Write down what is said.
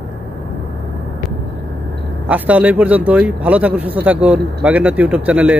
আজ তাহলে এই পর্যন্তই। ভালো থাকুন, সুস্থ থাকুন। বাঘের নাতি ইউটিউব চ্যানেলে।